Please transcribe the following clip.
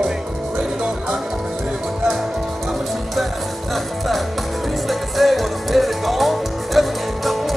Really don't I can live with that. I got my too fast, it's not too fast. At least they can say when I'm dead and gone. Never gave nothing.